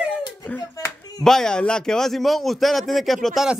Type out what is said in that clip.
Vaya, la que va Simón, usted la tiene que explotar así.